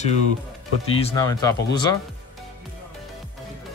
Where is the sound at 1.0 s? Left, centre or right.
Centre.